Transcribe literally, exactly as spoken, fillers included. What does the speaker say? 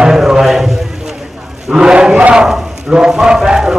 รวย หลวงพ่อหลวงพ่อแป๊ะ